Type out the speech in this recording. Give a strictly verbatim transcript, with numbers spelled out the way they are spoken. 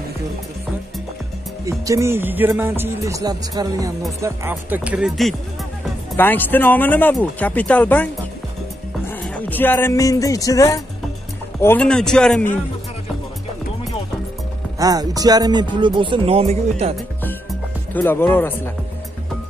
Ko'rib turibsizlar. ikki ming yigirmanchi yilda ishlab chiqarilgan do'stlar, avtokredit. Bankning nomi nima bu? Kapital Bank. uch yarim mingni ichida oldindan uch yarim ming. Nomiga o'tadi. Ha, uch yarim ming puli bo'lsa nomiga o'tadi. To'lab boraverasizlar.